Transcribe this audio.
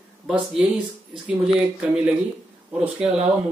बस यही इसकी मुझे एक कमी लगी। और उसके अलावा।